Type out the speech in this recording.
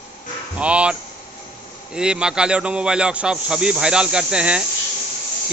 और ये माँ काली ऑटोमोबाइल वर्कशॉप सभी वायरल करते हैं।